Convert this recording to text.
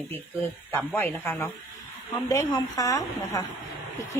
ตี้เกยต๋ำไว้นะคะเนาะ หอมแดงหอมขาวนะคะ พริก